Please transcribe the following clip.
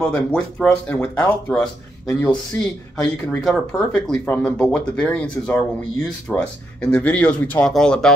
Them with thrust and without thrust, and you'll see how you can recover perfectly from them, but what the variances are when we use thrust. In the videos, we talk all about